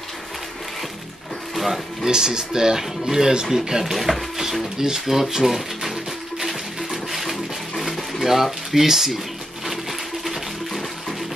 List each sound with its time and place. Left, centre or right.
1.5 s music: centre
2.0 s speech: centre
6.4 s a sound: centre